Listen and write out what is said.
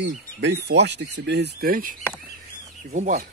Bem forte, tem que ser bem resistente. E vamos embora.